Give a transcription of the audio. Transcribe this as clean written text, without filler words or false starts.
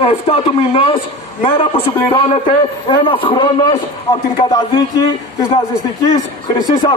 7 του μηνός, μέρα που συμπληρώνεται ένας χρόνος από την καταδίκη της ναζιστικής Χρυσής.